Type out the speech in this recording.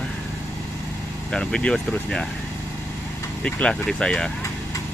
Dan video seterusnya. Ikhlas dari saya.